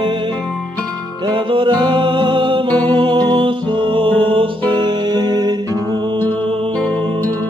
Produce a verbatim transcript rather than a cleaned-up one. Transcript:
Te adoramos, oh Señor.